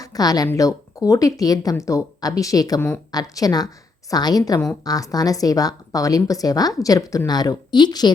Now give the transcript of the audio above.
కాలంలో కోటి తీర్థంతో అభిషేకము, అర్చన, సాయంత్రము ఆస్థాన సేవ, పవలింపు సేవ జరుపుతున్నారు. ఈ క్షేత్ర.